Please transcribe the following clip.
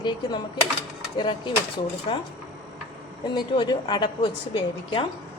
ഇതിലേക്ക് നമുക്ക് ഇറക്കി വെച്ച് കൊടുക്കാം. എന്നിട്ട് ഒരു അടപ്പ് വെച്ച് വേവിക്കാം.